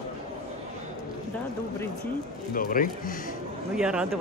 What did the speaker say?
Да, добрый день. Добрый. Ну, я рада.